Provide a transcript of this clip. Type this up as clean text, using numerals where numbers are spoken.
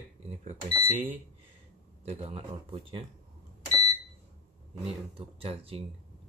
Ini frekuensi, tegangan outputnya. Ini untuk charging.